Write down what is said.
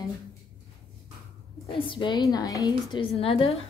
That's very nice. There's another.